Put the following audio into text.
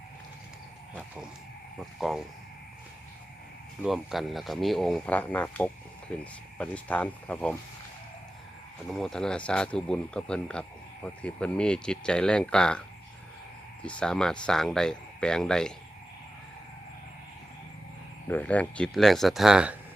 ครับผมมากอง ร่วมกันแล้วก็มีองค์พระนาคปกขึ้นประดิษฐานครับผม อนุโมทนาสาธุบุญกับเพิ่นครับเพราะที่เพิ่นมีจิตใจแรงกล้า ที่สามารถสร้างได้แปลงได้ ด้วยแรงจิตแรงศรัทธา